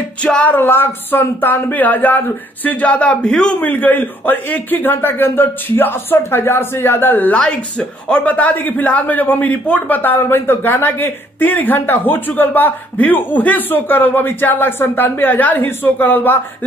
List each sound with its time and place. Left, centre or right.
0.2 s a sound: centre
0.5 s speech: left; by 3.5 s centre
3.6 s speech: left
7.3 s speech: centre; by 16.3 s left